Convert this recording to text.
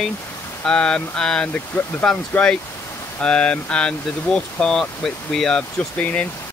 And the van's great, and there's a water park which we have just been in.